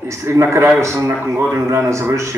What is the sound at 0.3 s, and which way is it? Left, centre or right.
A man's voice, right.